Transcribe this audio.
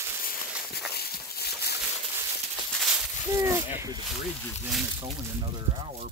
After the bridge is in, it's only another hour.